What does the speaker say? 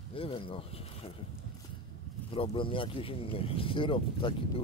Nie wiem, no. Problem jakiś inny. Syrop taki był.